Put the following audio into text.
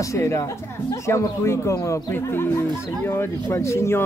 Buonasera, siamo qui con questi signori, qua il signore.